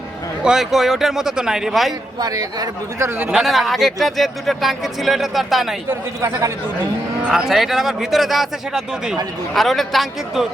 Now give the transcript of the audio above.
ওই কই ওটার মতো তো নাই রে ভাই। না না না, আগেরটা যে দুটো টাঙ্কি ছিল এটা তো আর তা নাই। আচ্ছা, এটার আবার ভিতরে যা আছে সেটা দুধই, আর ওটা টাঙ্কির দুধ।